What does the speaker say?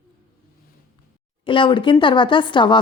ఇలా ఉడికిన తర్వాత స్టవ్ ఆఫ్.